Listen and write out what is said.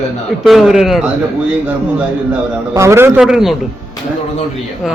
ഇപ്പോഴും അവരെ അതിന്റെ പൂജയും കർമ്മവും കാര്യവും എല്ലാം അവരവിടെ അവരെ തുടരുന്നുണ്ട്. തുടർന്നുകൊണ്ടിരിക്കുക.